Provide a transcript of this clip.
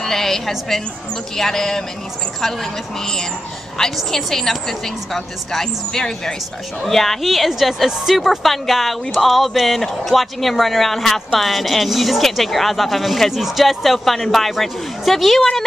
Today has been looking at him, and he's been cuddling with me, and I just can't say enough good things about this guy. He's very, very special. Yeah, he is just a super fun guy. We've all been watching him run around, have fun, and you just can't take your eyes off of him because he's just so fun and vibrant. So if you want to